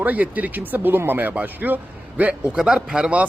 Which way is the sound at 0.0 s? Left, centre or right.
Right.